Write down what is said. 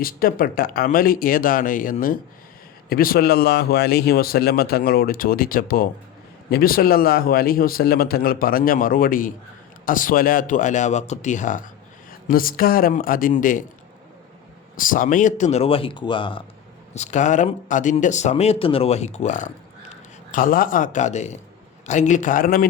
ഇഷ്ടപ്പെട്ട അമല് ഏതാണ് എന്ന് നബി സല്ലല്ലാഹു അലൈഹി വസല്ലമ തങ്ങളോട് ചോദിച്ചപ്പോൾ നബി സല്ലല്ലാഹു അലൈഹി വസല്ലമ തങ്ങൾ പറഞ്ഞ മറുപടി അസ്വലാത്തു അലാ വഖ്തിഹ, നിസ്കാരം അതിന്റെ സമയത്ത് നിർവഹിക്കുക, നിസ്കാരം അതിന്റെ സമയത്ത് നിർവഹിക്കുക, ഖളാ ആക്കാതെ അല്ലെങ്കിൽ കാരണമില്ലാതെ.